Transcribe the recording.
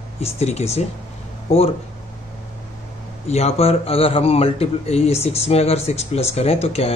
इस तरीके से। और यहाँ पर अगर हम मल्टीप्लाई ये 6 में अगर 6 प्लस करें तो क्या।